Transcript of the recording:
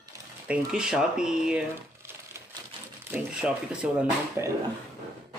Thank you, Shopee. Thank you, Shopee, kasi wala na akong pera.